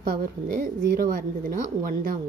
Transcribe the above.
Power வந்து ஜீரோவாக இருந்ததுன்னா 1 தான்.